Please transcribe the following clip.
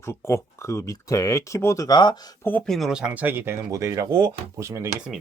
붙고 그 밑에 키보드가 pogo pin으로 장착이 되는 모델이라고 보시면 되겠습니다.